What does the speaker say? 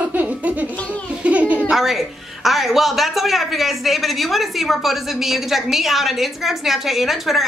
All right. All right, well, that's all we have for you guys today. But if you want to see more photos of me, you can check me out on Instagram, Snapchat, and on Twitter.